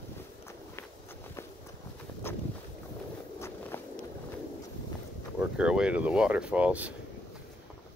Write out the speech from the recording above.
Work our way to the waterfalls.